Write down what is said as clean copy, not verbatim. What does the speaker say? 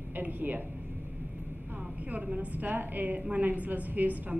In here. Oh, kia ora, Minister. My name's Liz Hurst. I'm